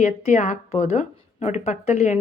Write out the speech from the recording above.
ಎತ್ತಿ ಹಾಕ್ಬೋದು. ನೋಡಿ, ಪಕ್ಕದಲ್ಲಿ.